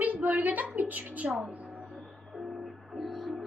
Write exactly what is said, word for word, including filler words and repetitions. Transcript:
Biz bölgeden mi çıkacağız?